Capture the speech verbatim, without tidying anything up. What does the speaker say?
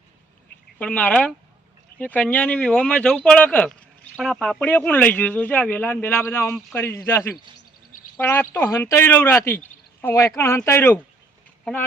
પણ મારા એ કન્યાની વિવાહમાં જવું પડે કે? પણ આ પાપડીએ કોણ લઈ ગયું છે? આ વેલા ને બેલા બધા આમ કરી દીધા છે. પણ આજ તો હંતાઈ રહું રાતી, આ વાયકણ હંતાઈ રહું અને આ.